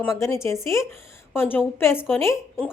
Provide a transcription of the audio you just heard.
మగ్గనిచ్చేసి కొంచెం ఉప్పు వేసుకొని.